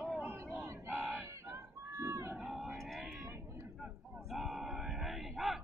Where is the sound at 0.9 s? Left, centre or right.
Centre.